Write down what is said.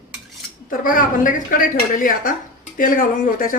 तर बघा, आपण लगेच कढई ठेवलेली आहे, आता तेल घालून घेऊ त्याच्या.